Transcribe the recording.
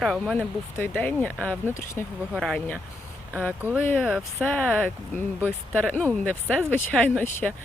У мене був той день внутрішнього вигорання. Коли все би старе, ну не все, звичайно, ще.